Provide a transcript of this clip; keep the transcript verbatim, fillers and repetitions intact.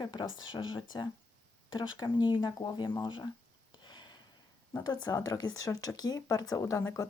Prostsze życie. Troszkę mniej na głowie może. No to co, drogie strzelczyki, bardzo udanego